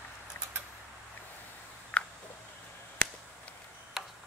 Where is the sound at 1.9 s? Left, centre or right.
Centre.